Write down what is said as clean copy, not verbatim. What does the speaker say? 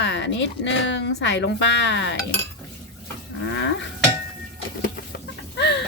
นิดนึงใส่ลงไป